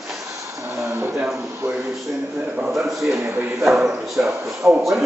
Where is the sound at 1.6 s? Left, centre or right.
Right.